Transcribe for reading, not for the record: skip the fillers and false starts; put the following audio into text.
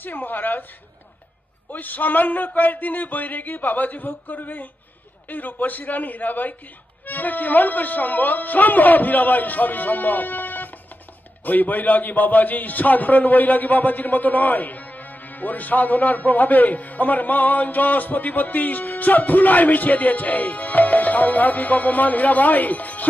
মহারাজ, ওই সামান্য কয়েকদিনে বৈরাগী বাবাজি ভোগ করবে এই রূপসী রানী হীরাবাইকে, কেমন করে সম্ভব? সম্ভব হীরাবাই, সবই সম্ভব। ওই বৈরাগী বাবাজি সাধারণ বৈরাগী বাবাজির মতো নয়। ওর সাধনার প্রভাবে আমার মান যশ প্রতিপত্তি সব ধুলায় মিশিয়ে দিয়েছে। সাংঘাতিক অপমান হীরাবাই।